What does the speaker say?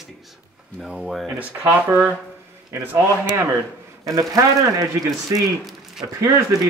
No way. And it's copper, and it's all hammered. And the pattern, as you can see, appears to be